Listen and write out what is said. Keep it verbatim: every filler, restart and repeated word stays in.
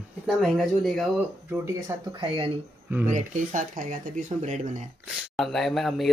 इतना महंगा जो लेगा वो रोटी के साथ तो खाएगा नहीं, ब्रेड के ही साथ खाएगा, तभी उसमें ब्रेड बनाया। मैं अमीर।